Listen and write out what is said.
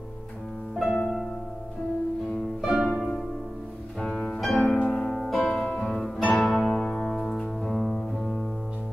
(no speech)